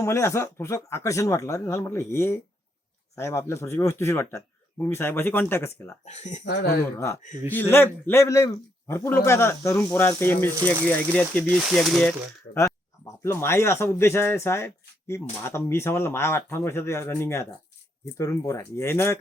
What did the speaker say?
मला असं थोडंसं आकर्षण वाटलं आणि झालं, म्हटलं हे साहेब आपल्याला थोडेसे व्यवस्थित वाटतात. मग मी साहेबाशी कॉन्टॅक्टच केला फोनवर. हा, की लय लय लय भरपूर लोक आहेत आता, तरुण पोरं आहेत, काही MSc agri आहेत, काही BSc agri आहेत. हा. आपलं माई असा उद्देश आहे साहेब की आता मी समजलं, माया 58 वर्षाचं रनिंग आहे आता. ही तरुण पोरं आहेत यायनं.